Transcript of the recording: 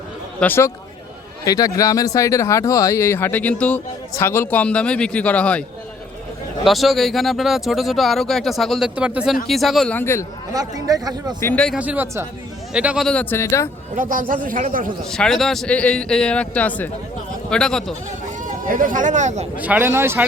দর্শক, এটা গ্রামের সাইডের হাট হওয়ায় এই হাটে কিন্তু ছাগল কম দামে বিক্রি করা হয়। দর্শক, এইখানে আপনারা ছোট ছোট আরও কয়েকটা ছাগল দেখতে পারতেছেন। কি ছাগল আঙ্কেল? আমার তিনটাই খাসি বাচ্চা। তিনটাই খাসির বাচ্চা। এটা কত যাচ্ছেন এটা? ওটা দাম চাচ্ছে 10,500। 10.5। এই আর একটা আছে, ওটা কত? এটা 9,500। 9.5।